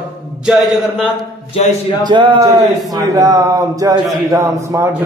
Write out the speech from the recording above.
Jay Jagannath, Jay Shriram. Jay Shriram, Jay Shriram. Smart.